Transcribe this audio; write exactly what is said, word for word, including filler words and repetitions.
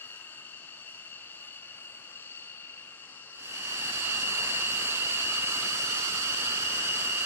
(no speech)